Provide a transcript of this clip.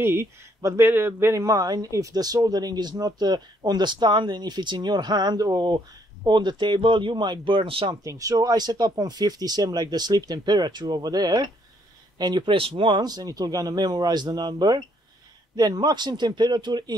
But bear in mind, if the soldering is not on the stand and if it's in your hand or on the table, you might burn something. So I set up on 50, same like the sleep temperature over there, and you press once and it will gonna memorize the number. Then maximum temperature